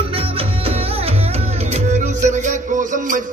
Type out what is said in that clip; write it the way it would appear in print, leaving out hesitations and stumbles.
ఏరుశనగ కోసం.